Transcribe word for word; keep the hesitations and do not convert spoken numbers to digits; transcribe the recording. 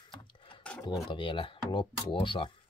Tuolta vielä loppuosa.